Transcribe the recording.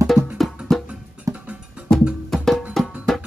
(no speech)